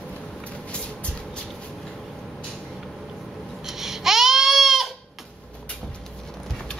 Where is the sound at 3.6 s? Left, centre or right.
Centre.